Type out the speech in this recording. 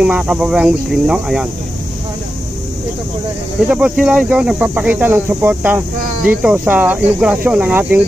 Mga kababayang Muslim, no? Ayan. Ito po sila ito, nagpapakita ng suporta dito sa inaugurasyon ng ating